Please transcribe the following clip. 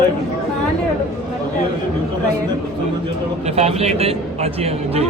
നാലുകളും നല്ല അഭിപ്രായം. ഫാമിലി ആയിട്ട് വാച്ച് ചെയ്യാൻ, എൻജോയ്.